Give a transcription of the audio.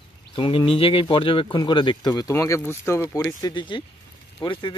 তোমাকে নিজেকেই পর্যবেক্ষণ করে দেখতে হবে, তোমাকে বুঝতে হবে পরিস্থিতি কি, পরিস্থিতি।